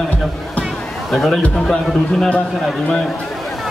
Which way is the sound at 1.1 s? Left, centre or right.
Centre.